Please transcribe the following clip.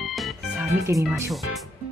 さあ見てみましょう。